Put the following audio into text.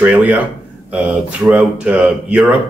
Australia, throughout Europe.